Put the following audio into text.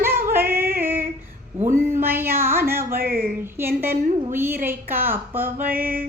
உண்மையானவள் எந்தன் உயிரை காப்பவள்.